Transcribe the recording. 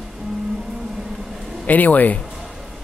Anyway.